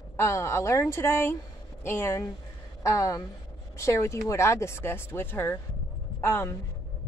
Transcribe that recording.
I learned today and share with you what I discussed with her.